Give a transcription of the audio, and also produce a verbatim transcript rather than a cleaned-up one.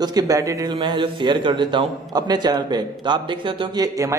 तो उसकी battery detail मैं जो शेयर कर देता हूँ अपने चैनल पे। तो आप देख सकते हो कि ये एम आई।